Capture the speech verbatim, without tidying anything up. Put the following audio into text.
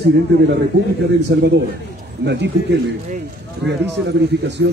Presidente de la República de El Salvador, Nayib Bukele, realice la verificación.